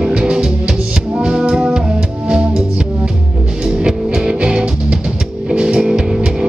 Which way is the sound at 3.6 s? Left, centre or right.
Centre.